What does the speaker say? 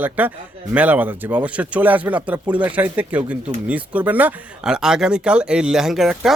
একটা মেলা বাজার যাবে। অবশ্যই চলে আসবেন আপনারা পূর্ণিমার শাড়িতে, কেউ কিন্তু মিস করবেন না। আর আগামীকাল এই লেহেঙ্গার একটা।